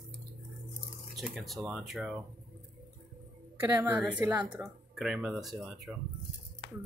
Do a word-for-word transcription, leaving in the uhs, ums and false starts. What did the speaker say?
Chicken cilantro. Crema de Burrito. Cilantro. Crema de cilantro.